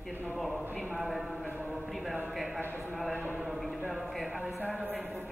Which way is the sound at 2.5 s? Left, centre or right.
Right.